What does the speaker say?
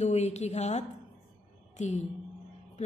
2 ए की घात 3।